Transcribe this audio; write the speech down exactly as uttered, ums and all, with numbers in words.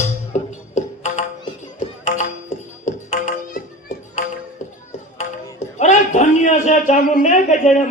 અરે ધન્ય છે ચામુંડને કે જેણે.